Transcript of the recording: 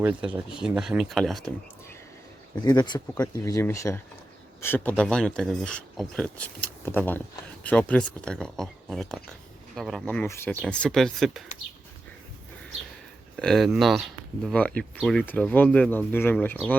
Też jakieś inne chemikalia w tym. Więc idę przepłukać i widzimy się przy podawaniu tego już przy oprysku tego, o, może tak. Dobra, mamy już tutaj ten super syp na 2,5 litra wody, na dużą ilość owadów.